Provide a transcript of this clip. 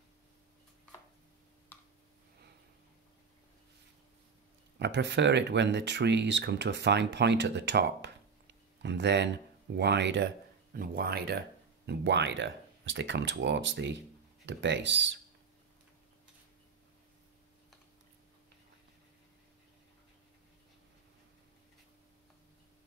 I prefer it when the trees come to a fine point at the top and then wider and wider and wider as they come towards the base.